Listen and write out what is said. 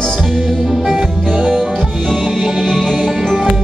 Still, I think of Keith.